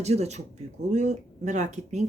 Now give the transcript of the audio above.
Acı da çok büyük oluyor. Merak etmeyin.